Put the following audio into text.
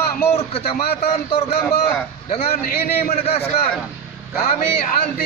Makmur Kecamatan Torgamba dengan ini menegaskan kami anti